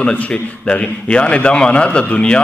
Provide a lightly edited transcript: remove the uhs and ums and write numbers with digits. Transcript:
نه چې دغه، یعنی دا معنا د دنیا.